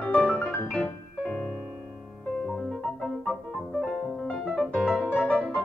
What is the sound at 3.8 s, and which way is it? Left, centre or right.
Music, centre.